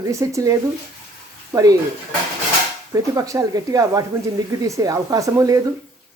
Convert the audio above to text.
Research లేదు. మరి ప్రతిపక్షాలు గట్టిగా వాటి గురించి నిగ్గు తీసే అవకాశము లేదు.